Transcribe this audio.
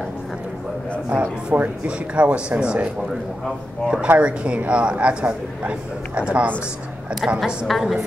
For Ishikawa Sensei, the Pirate King, Atomsk. Atomsk.